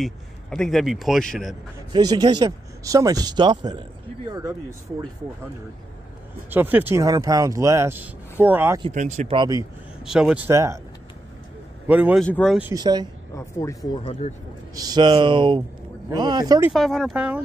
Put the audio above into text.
I think that'd be pushing it. It's in case you have so much stuff in it. GVRW is 4,400. So 1,500 pounds less. 4 occupants, it'd probably. So what's that? What was the gross, you say? 4,400. So 3,500 pounds?